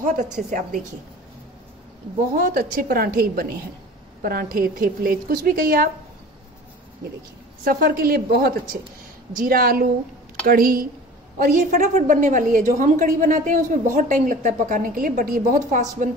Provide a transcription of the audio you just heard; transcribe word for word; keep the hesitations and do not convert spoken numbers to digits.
बहुत अच्छे से आप देखिए, बहुत अच्छे परांठे ही बने हैं। परांठे, थेपले, कुछ भी कहिए आप। ये देखिए, सफ़र के लिए बहुत अच्छे। जीरा आलू कढ़ी, और ये फटाफट बनने वाली है। जो हम कढ़ी बनाते हैं उसमें बहुत टाइम लगता है पकाने के लिए, बट ये बहुत फास्ट बनती।